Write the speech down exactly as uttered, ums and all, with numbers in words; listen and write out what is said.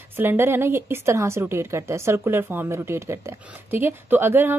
Cylinder है ना, ये इस तरह से रोटेट करता है, सर्कुलर फॉर्म में रोटेट करता है, ठीक है। तो अगर हम।